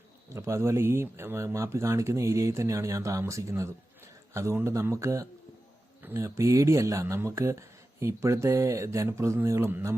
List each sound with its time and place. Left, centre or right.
0.3 s speech: right
6.0 s a sound: right
6.2 s speech: right